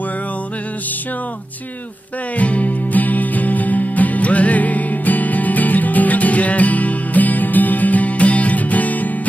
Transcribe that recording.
World is sure to fade away again.